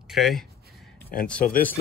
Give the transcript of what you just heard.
Okay, and so this